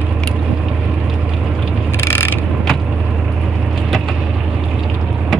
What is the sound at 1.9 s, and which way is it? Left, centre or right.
Mechanisms, left.